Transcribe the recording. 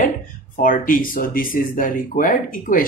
40. So this is the required equation.